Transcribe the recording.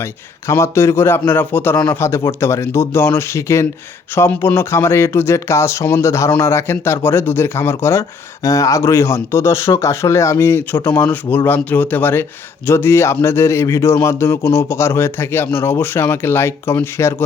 ভাই। খামার তৈরি করে আপনারা প্রতারণার ফাঁদে পড়তে পারেন। দুধ দোহানো শিখেন, সম্পূর্ণ খামারে A to Z কাজ সম্বন্ধে ধারণা রাখেন, তারপরে দুধের খামার করার আগ্রহী হন। তো দর্শক, আসলে আমি ছোট মানুষ, ভুলভ্রান্তি হতে পারে। যদি আপনাদের এই ভিডিওর মাধ্যমে কোনো উপকার হয়ে থাকে, আপনারা অবশ্যই আমাকে like, comment, share.